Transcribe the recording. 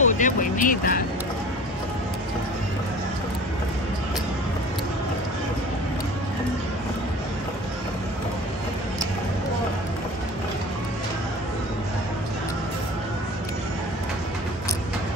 Oh, did we need that?